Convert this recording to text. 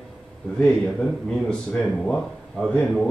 V1 minus V0, a V0